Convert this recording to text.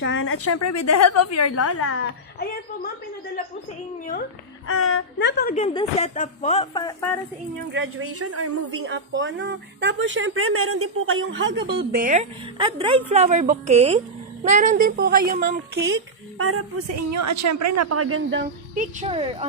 At syempre, with the help of your lola. Ayan po, ma'am, pinadala po sa inyo. Napakagandang setup po para sa inyong graduation or moving up po, no? Tapos, syempre, meron din po kayong huggable bear at dried flower bouquet. Meron din po kayo, ma'am, cake para po sa inyo. At syempre, napakagandang picture.